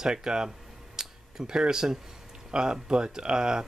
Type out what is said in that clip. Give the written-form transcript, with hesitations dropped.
comparison, but